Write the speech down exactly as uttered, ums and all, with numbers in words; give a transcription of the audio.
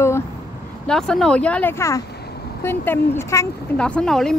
ดอกสโหน่เยอะเลยค่ะ ขึ้นเต็มข้างดอกสโหน่ริม